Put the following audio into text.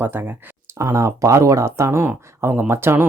பார்த்தாங்க. ஆனால் பாருவோட அத்தானும் அவங்க மச்சானும்.